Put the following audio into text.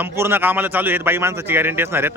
संपूर्ण कामाला चालू आहेत. बाई माणसाची गॅरंटी असणार आहेत.